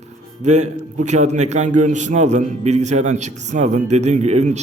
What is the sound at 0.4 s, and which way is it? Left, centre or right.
A man's voice, right.